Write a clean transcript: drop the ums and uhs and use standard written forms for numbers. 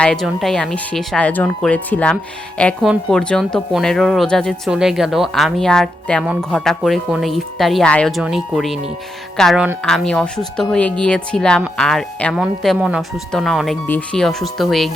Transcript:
আয়োজনটাই আমি শেষ আয়োজন করেছিলাম। এখন পর্যন্ত 15 রোজা যে চলে গেল, আমি আর তেমন ঘটা করে কোনো ইফতারি আয়োজনই করিনি, কারণ আমি অসুস্থ হয়ে গিয়েছিলাম। আর এমন তেমন অসুস্থ না, অনেক বেশি অসুস্থ হয়ে।